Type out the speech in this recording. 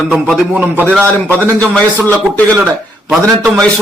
2ഉം 13ഉം 14ഉം 15ഉം വയസ്സുള്ള കുട്ടികളുടെ 18ഉം വയസ്സുള്ള.